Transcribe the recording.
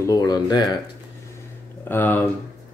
Lord on that.